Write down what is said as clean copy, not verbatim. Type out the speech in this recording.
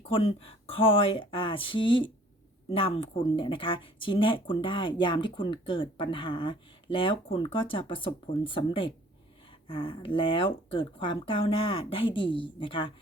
คนคอยชี้นำคุณเนี่ยนะคะชี้แนะคุณได้ยามที่คุณเกิดปัญหา แล้วคุณก็จะประสบผลสำเร็จ แล้วเกิดความก้าวหน้าได้ดีนะคะ